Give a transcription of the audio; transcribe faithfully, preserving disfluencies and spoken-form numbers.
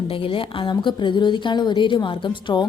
ഉണ്ടെങ്കിൽ നമുക്ക് പ്രതിരോധിക്കാനുള്ള ഒരേ ഒരു മാർഗം സ്ട്രോങ്.